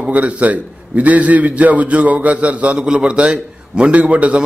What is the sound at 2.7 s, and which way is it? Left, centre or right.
A man's voice, centre.